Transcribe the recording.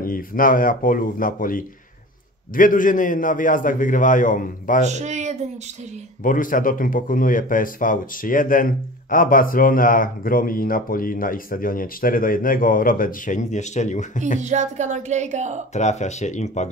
I w Neapolu, w Napoli. Dwie drużyny na wyjazdach wygrywają. 3-1 i 4-1. Borussia Dortmund pokonuje PSV 3-1, a Barcelona gromi Napoli na ich stadionie 4-1. Robert dzisiaj nic nie strzelił. I rzadka naklejka. Trafia się Impact.